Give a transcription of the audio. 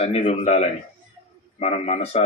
సన్నిధి ఉండాలని మనం మనసా.